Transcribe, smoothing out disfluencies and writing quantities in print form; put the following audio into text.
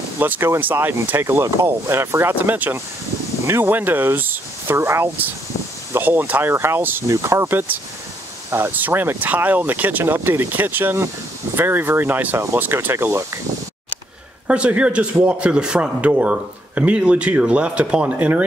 Let's go inside and take a look. Oh, and I forgot to mention, new windows throughout the whole entire house, new carpet, ceramic tile in the kitchen, updated kitchen. Very, very nice home. Let's go take a look. All right, so here I just walked through the front door. Immediately to your left upon entering,